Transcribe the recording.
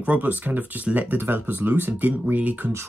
Roblox kind of just let the developers loose and didn't really control